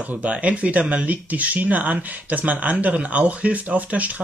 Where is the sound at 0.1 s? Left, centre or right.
Right.